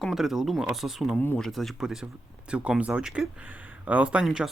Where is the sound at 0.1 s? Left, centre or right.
Centre.